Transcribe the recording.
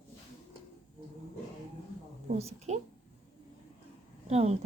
పూసకి round.